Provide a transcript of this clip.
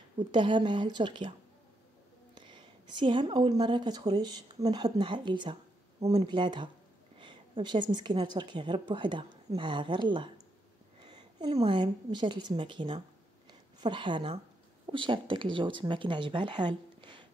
وداها معاه لتركيا. سهام أول مرة كتخرج من حضن عائلتها ومن بلادها، مشات مسكينه لتركيا غير بوحدها، معاها غير الله. المهم مشات لتماكينه فرحانة وشافت داك الجو تما كاين عجبها الحال.